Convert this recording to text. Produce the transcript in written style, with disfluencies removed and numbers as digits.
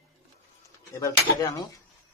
এবার ঘিটাকে আমি